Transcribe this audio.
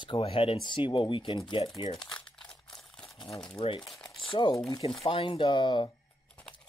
Let's go ahead and see what we can get here. All right, so we can find.